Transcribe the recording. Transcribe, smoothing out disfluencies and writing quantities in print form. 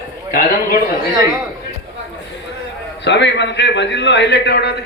కాదనకూడదు. స్వామి మనకి భజనలో హైలైట్ అవడానికి.